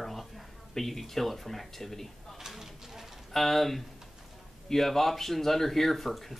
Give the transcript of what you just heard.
Off, but you could kill it from activity. You have options under here for